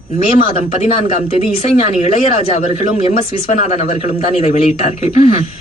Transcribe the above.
மே மாதம் 14ஆம் தேதி இசைஞானி இளையராஜா அவர்களும் MS Viswanathan அவர்களும் தான் இதை வெளியிட்டார்கள்.